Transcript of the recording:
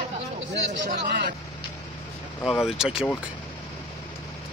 هغه دې ټکې وکړي.